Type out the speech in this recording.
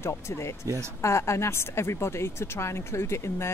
Adopted it, yes. And asked everybody to try and include it in their